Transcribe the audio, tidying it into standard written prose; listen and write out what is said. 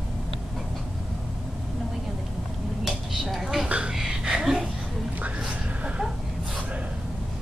I don't know what you're looking at. You're looking at the shark. Look up.